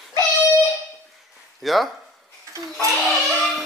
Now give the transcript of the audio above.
Ja?